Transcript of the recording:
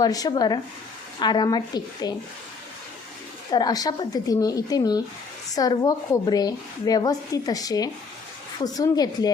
वर्षभर आरामात टिकते. तर अशा पद्धतीने इथे मी सर्व खोबरे व्यवस्थित असे पुसून घेतले.